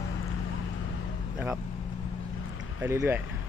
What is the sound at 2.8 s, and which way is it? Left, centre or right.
Speech, centre.